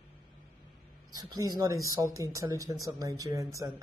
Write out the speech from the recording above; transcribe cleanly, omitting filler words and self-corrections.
To please not insult the intelligence of Nigerians and